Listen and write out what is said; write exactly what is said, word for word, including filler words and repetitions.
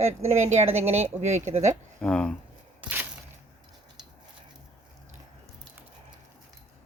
വേണ്ടിയാണ് ഇതിങ്ങനെ ഉപയോഗിക്കുന്നത്. ആ.